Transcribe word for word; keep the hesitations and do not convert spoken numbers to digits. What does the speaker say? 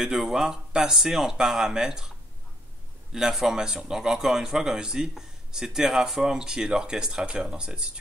Devoir passer en paramètre l'information. Donc encore une fois, comme je dis, c'est Terraform qui est l'orchestrateur dans cette situation.